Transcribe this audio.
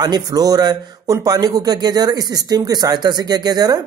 पानी फ्लो हो रहा है, उन पानी को क्या किया जा रहा है, इस स्टीम की सहायता से क्या किया जा रहा है,